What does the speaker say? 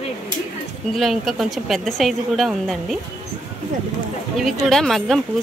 ఇందులో ఇంకా కొంచెం పెద్ద సైజు కూడా ఉందండి. ఇవి కూడా మగ్గం.